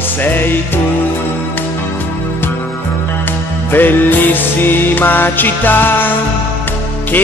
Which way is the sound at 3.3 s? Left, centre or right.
Left.